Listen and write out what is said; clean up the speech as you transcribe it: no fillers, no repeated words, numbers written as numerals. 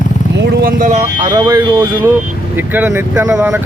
360 రోజులు ఇక్కడ నిత్యాన్నదాన.